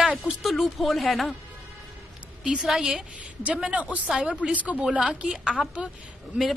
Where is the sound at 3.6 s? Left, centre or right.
Right.